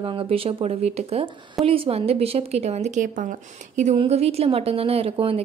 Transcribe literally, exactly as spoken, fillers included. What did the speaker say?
பிஷப்போட வீட்டுக்கு. போலீஸ் வந்து பிஷப் கிட்ட வந்து கேட்பாங்க, இது உங்கள் வீட்டில் மட்டும்தானே இருக்கும் இந்த.